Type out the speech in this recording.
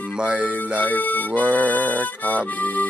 My life, work, hobby.